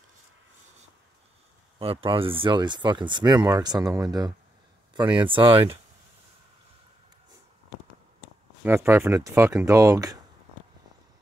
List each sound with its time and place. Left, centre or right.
1.8 s speech: right
8.6 s speech: centre